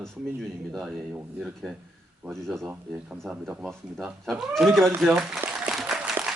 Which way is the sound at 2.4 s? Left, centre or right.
Centre.